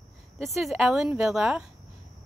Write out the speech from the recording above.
This is Ellen Wille.